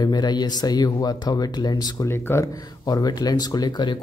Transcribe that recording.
मेरा ये सही हुआ था वेटलैंड्स को लेकर। और वेटलैंड्स को लेकर एक।